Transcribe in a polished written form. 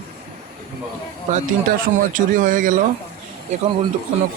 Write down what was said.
প্রায় 3টার সময় চুরি হয়ে গেল, এখন পর্যন্ত কোনো।